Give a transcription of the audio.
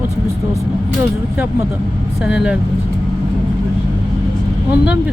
Otobüste olsun yolculuk yapmadım senelerdir. Ondan.